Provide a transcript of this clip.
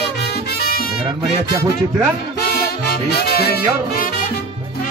El gran mariachi Ajuchitlán. Sí, señor.